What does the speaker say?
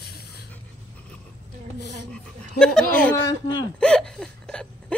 Oo.